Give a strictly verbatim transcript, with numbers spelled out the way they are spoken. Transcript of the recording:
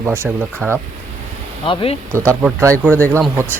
বাসাগুলো খারাপ। তো তারপর ট্রাই করে দেখলাম হচ্ছে।